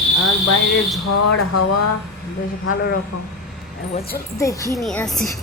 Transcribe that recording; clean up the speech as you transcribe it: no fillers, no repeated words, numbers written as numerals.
আর বাইরে ঝড় হাওয়া বেশ ভালো রকম। একবার চল দেখিয়ে নিয়ে আসি।